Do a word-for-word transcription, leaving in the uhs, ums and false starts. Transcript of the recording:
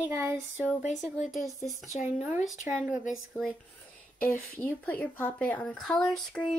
Hey guys, so basically there's this ginormous trend where basically if you put your Pop-It on a color screen,